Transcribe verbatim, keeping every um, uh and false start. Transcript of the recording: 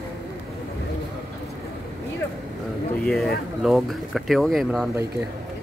तो ये लोग इकट्ठे हो गए इमरान भाई के।